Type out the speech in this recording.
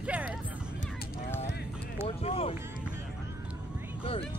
Carrots. 4-2 boys. Third.